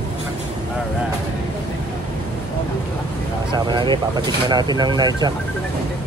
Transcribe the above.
Alright. Kasama natin, papatikman natin ng Nile.